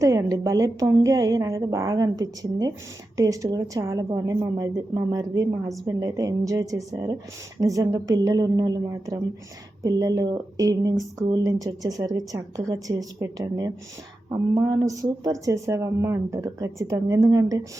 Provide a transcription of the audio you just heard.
అండి, భలే పొంగాయి. నాకైతే బాగా అనిపించింది. టేస్ట్ కూడా చాలా బాగున్నాయి. మా మరిది, మా హస్బెండ్ అయితే ఎంజాయ్ చేశారు. నిజంగా పిల్లలు ఉన్నోళ్ళు మాత్రం పిల్లలు ఈవినింగ్ స్కూల్ నుంచి వచ్చేసరికి చక్కగా చేసి పెట్టండి. అమ్మా నువ్వు సూపర్ చేసావమ్మా అంటారు ఖచ్చితంగా. ఎందుకంటే.